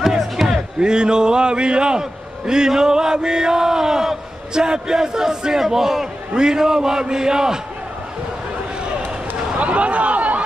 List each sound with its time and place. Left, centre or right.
0.2 s music: centre
0.7 s a man's voice: centre
9.6 s speech: right